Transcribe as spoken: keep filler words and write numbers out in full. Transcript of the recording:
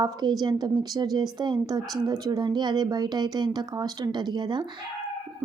Half KG అంత mixture చేస్తే ఎంత వచ్చిందో చూడండి. అదే బయట అయితే ఎంత కాస్ట్ ఉంటుంది కదా.